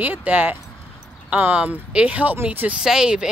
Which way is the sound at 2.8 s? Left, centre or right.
Centre.